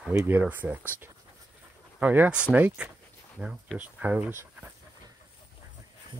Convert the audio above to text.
We get her fixed. Oh yeah, snake? No, just hose.